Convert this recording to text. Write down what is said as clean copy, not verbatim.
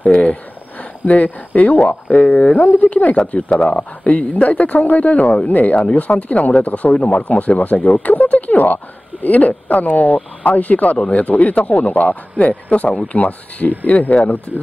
で、要は、なんでできないかって言ったら、大体考えたいのはね、予算的な問題とかそういうのもあるかもしれませんけど、基本的には、ね、IC カードのやつを入れた方のが、ね、予算浮きますし、ね、